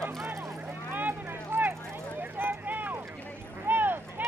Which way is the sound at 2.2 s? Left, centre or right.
Right.